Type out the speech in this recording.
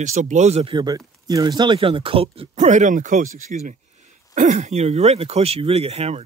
It still blows up here, but you know, it's not like you're on the coast, right on the coast, excuse me. You know, you're right in the coast, you really get hammered.